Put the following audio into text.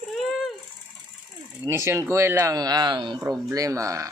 Ignition coil lang ang problema.